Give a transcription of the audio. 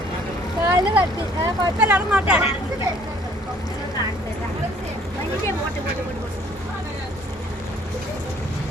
കാലിന് തട്ടി. കുഴപ്പമില്ല, അവിടെ നോട്ടെ.